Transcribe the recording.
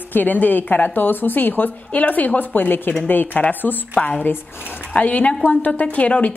Quieren dedicar a todos sus hijos y los hijos pues le quieren dedicar a sus padres. Adivina cuánto te quiero. Ahorita.